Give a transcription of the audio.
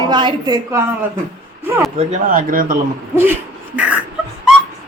വാരി തേക്കുവാന്നുള്ളത്. ഇതൊക്കെയാണ് ആഗ്രഹം തള്ള നമുക്ക്.